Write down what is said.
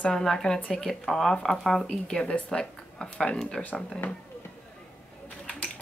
So I'm not gonna take it off. I'll probably give this like a friend or something.